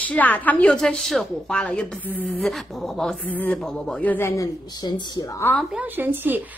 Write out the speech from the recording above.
是啊，他们又在射火花了，又滋啵啵啵滋啵啵啵，又在那里生气了啊！不要生气。